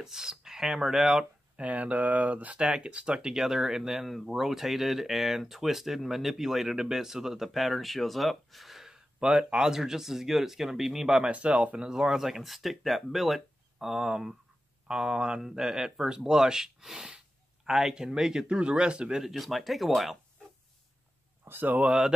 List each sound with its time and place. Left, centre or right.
0.0 s speech: centre
1.6 s speech: right; by 11.2 s centre
11.2 s speech: right
12.0 s speech: centre; by 19.2 s right
19.2 s speech: centre
21.5 s speech: right
21.8 s speech: centre